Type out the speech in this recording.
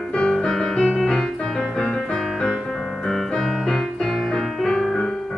(no speech)